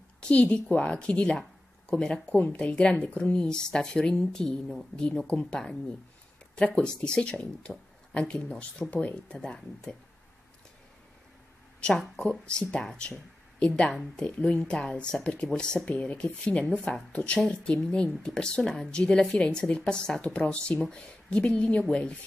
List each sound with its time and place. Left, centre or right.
0.2 s a woman's voice: left
2.3 s speech: left; by 4.8 s centre
4.9 s a woman's voice: centre
12.2 s a woman's voice: centre
13.9 s speech: centre
14.4 s a woman's voice: centre